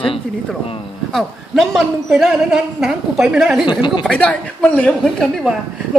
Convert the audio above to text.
ใช้วิธีนี้ตลอดเอ้าน้ำมันมึงไปได้แล้วนะน้ำกูไปไม่ได้นี่มันก็ไปได้มันเหลวเหมือนกันนี่หว่าเรา